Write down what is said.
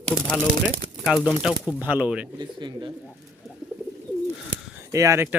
খুব ভালো উড়ে, কালদমটাও খুব ভালো উড়ে। এই আরেকটা।